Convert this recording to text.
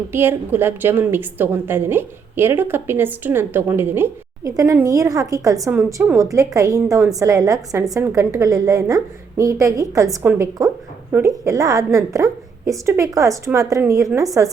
MTR gulab jamun mix ತೊಗೊತಾ ಇದ್ದೀನಿ. 2 ಕಪ್ಪಿನಷ್ಟು ನಾನು ತೊಗೊಂಡಿದ್ದೀನಿ. ಇದನ್ನು ನೀರು ಹಾಕಿ ಕಲಸೋ ಮುಂಚೆ ಮೊದಲೇ ಕೈಯಿಂದ ಒಂದು ಸಲ ಎಲ್ಲ ಸಣ್ಣ ಸಣ್ಣ ಗಂಟುಗಳೆಲ್ಲ ನೀಟಾಗಿ ಕಲಿಸ್ಕೊಳ್ಬೇಕು. ನೋಡಿ, ಎಲ್ಲ ಆದ ನಂತರ ಎಷ್ಟು ಬೇಕೋ ಅಷ್ಟು ಮಾತ್ರ ನೀರನ್ನ.